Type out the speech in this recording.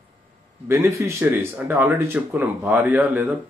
beneficiaries అంటే already చెప్పుకున్నాం, భార్య లేదా